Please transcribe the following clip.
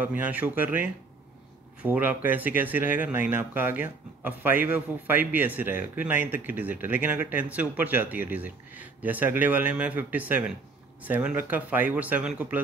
आप यहाँ शो कर रहे हैं, 4 आपका ऐसे कैसे रहेगा, 9 आपका आ गया। अब 5 है वो 5 भी ऐसे रहेगा क्योंकि 9 तक की डिजिट है। लेकिन अगर 10 से ऊपर जाती है डिजिट, जैसे अगले वाले में 57, 7 रखा, 5 और 7 को प्लस।